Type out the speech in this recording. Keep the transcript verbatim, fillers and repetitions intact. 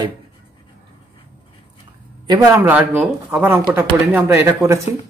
এবার আমরা আসবো, আবার অঙ্কটা পড়ে নিই। আমরা এটা করেছি।